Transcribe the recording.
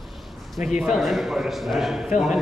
Mickey, you filming? Filming?